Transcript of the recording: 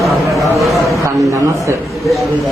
তার নাম আছে।